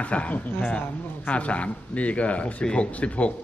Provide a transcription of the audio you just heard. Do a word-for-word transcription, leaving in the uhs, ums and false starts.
สาม ห้าสาม ห้าสามนี่ก็สิบหกสิบหก